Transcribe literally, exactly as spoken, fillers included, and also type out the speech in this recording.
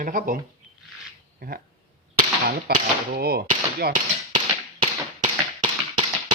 นะครับผม นะฮะ ผ่านหรือเปล่าโอ้โหสุดยอด